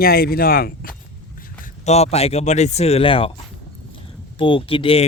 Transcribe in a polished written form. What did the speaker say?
ใหญ่พี่น้อง ต่อไปก็บ่ได้ซื้อแล้ว ปลูกกินเอง